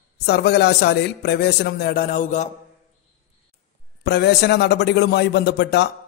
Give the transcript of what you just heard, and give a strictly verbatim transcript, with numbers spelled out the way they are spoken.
സർവകലാശാലയിൽ പ്രവേശനം നേടാനാവുക. പ്രവേശന നടപടികളുമായി ബന്ധപ്പെട്ട